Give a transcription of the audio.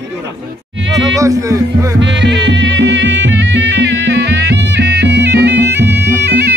शाबाश।